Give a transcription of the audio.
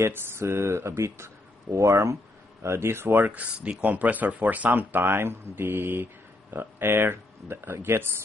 Gets a bit warm. This works the compressor for some time. The air gets